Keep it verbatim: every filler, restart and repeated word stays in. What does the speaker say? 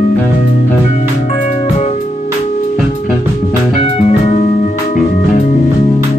(no speech)